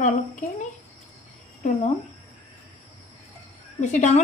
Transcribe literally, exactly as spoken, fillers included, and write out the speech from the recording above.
অলপখিনি এইটো ল'ম, বেছি ডাঙৰ।